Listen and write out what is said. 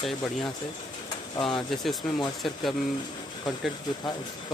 चाहिए बढ़िया से, जैसे उसमें मॉइस्चर कम कंटेंट जो था उसका।